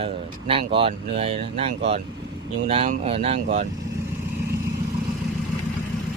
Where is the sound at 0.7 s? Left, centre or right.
Centre.